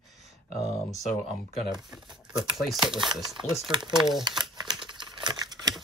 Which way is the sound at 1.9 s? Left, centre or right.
Centre.